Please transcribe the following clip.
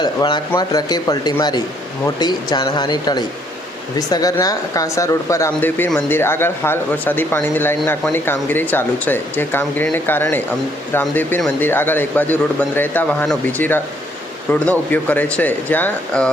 વળાંકમાં ટ્રકે પલટી મારી, મોટી જાનહાનિ ટળી. વિસનગરના કાંસા રોડ પર રામદેવપીર મંદિર આગળ હાલ વરસાદી પાણીની લાઇન નાખવાની કામગીરી ચાલુ છે, જે કામગીરીને કારણે રામદેવપીર મંદિર આગળ એક બાજુ રોડ બંધ રહેતા વાહનો બીજી રોડનો ઉપયોગ કરે છે, જ્યાં.